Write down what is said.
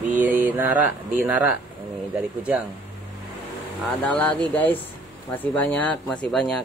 Dinara ini dari Kujang. Ada lagi guys, masih banyak, masih banyak.